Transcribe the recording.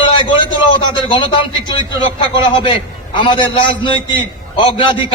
গড়ে তোলা ও তাদের গণতান্ত্রিক চরিত্র রক্ষা করা হবে আমাদের রাজনৈতিক অগ্রাধিকার।